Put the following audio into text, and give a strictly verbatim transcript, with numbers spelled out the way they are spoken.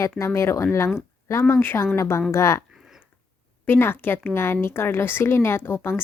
Na meron lang lamang siyang nabangga. Pinaakyat nga ni Carlos si Lynette upang